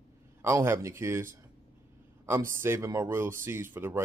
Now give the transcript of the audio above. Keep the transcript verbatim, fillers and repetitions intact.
I don't have any kids. I'm saving my royal seeds for the right.